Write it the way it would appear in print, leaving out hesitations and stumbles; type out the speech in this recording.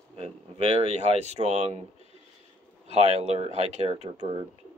And very high strung, high alert, high character bird.